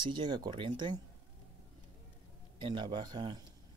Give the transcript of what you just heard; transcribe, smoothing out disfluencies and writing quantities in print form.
Sí llega corriente en la baja.